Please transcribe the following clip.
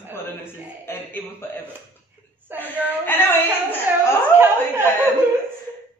For the nurses and even forever. So girls, Anyways, oh my God.